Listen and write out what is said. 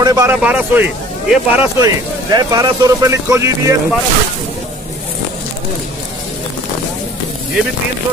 11.75, 1200 ही, ये 1200 ही, चाहे 1200 रुपये लिखो जी, दिए 1200। ये भी 300।